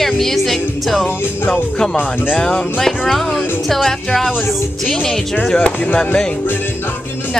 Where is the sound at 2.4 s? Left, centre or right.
Left.